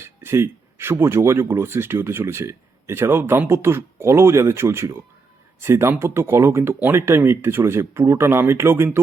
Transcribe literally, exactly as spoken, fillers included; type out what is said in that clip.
সেই শুভ যোগাযোগগুলো সৃষ্টি হতে চলেছে। এছাড়াও দাম্পত্য কলহ যাদের চলছিল, সেই দাম্পত্য কলহ কিন্তু অনেকটাই মিটতে চলেছে। পুরোটা না মিটলেও কিন্তু।